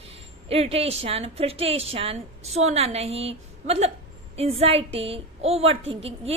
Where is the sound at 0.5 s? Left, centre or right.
Right.